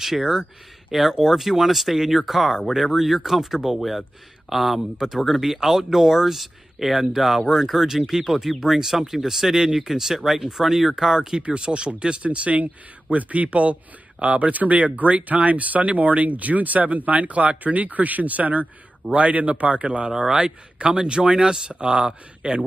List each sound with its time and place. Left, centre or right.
0.0 s speech: centre
0.9 s speech: centre
11.1 s speech: right
12.3 s a man's voice: right
14.5 s speech: right
19.1 s a man's voice: right
19.8 s speech: right
20.1 s speech: right
20.3 s speech: right